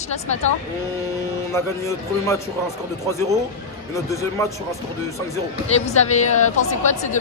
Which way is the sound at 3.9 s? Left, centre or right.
Centre.